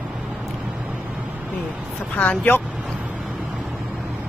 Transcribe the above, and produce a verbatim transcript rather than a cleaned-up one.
นี่สะพานยก